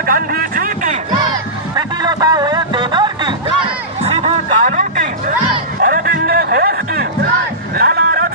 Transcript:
गांधी जी की, प्रीतिलता ওয়াদ্দেদার কি, সিধু কানু কি, অরবিন্দ ঘোষ কি, লালা।